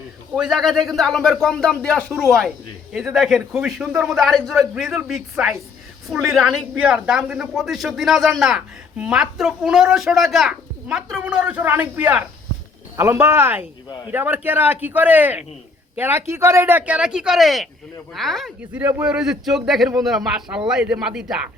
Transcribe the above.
ওই জায়গা থেকে কিন্তু আলম ভাইয়ের কম দাম দেওয়া শুরু হয়। এই যে দেখেন, খুবই সুন্দর মধ্যে আরেক জোড়া grizzle, big size, fully running pair. দাম কিন্তু 2500, 3000 না, মাত্র 1500 টাকা, মাত্র 1500 রানিং পেয়ার। আলম ভাই, এটা আবার কেরা কি করে? কেরা কি করে এটা? কেরা কি করে? হ্যাঁ, কিছু বইয়ে রয়েছে, চোখ দেখেন বন্ধুরা, মাশাআল্লাহ। এই যে মাদিটা।